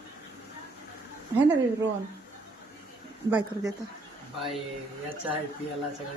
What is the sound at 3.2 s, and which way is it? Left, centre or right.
Speech, centre.